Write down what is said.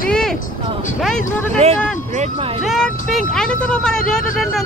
Guys, rhododendron. रेडमा। Red, pink. अहिलेसम्म मलाई रोडोडेन्ड्रन।